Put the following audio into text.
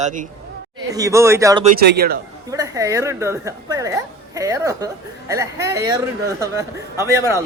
ഹിബ പോയിട്ട് അവിടെ പോയി ചോദിക്കണോ ഇവിടെ ഹെയർ ഉണ്ടോ? അപ്പൊ ഹെയറോ അല്ല ഹെയർ ഉണ്ടോ? അപ്പൊ ഞാൻ പറയാം.